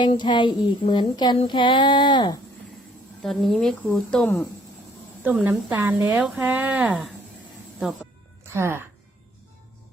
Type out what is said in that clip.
งไทยอีกเหมือนกันค่ะ ตอนนี้แม่ครูต้มน้ำตาลแล้วค่ะ ต่อไปค่ะ